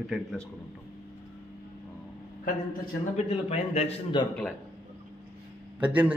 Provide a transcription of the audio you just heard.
టెంట్లు వేసుకుని ఉంటాం. కానీ ఇంత చిన్న బిడ్డల పైన దర్శనం దొరకలే. 18.